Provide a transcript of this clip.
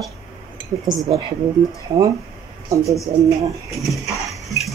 القزبر حبوب مطحون. غندوزو.